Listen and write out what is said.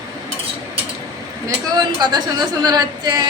দেখুন কত সুন্দর সুন্দর হচ্ছে।